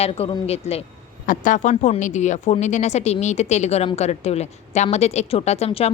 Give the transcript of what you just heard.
तयार करून घेतलं आहे. आता आपण फोडणी देऊया. फोडणी देण्यासाठी मी इथे तेल गरम करत ठेवलं आहे. त्यामध्येच एक छोटा चमचा.